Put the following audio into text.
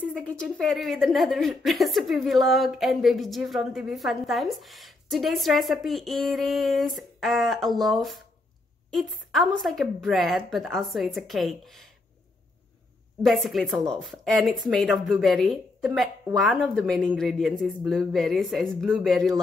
This is the Kitchen Fairy with another recipe vlog and Baby G from TB Funtimes. Today's recipe, it is a loaf. It's almost like a bread, but also it's a cake. Basically, it's a loaf and it's made of blueberry. One of the main ingredients is blueberries, so it's blueberry.